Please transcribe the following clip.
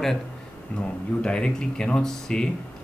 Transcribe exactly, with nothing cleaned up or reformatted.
That? No, you directly cannot say.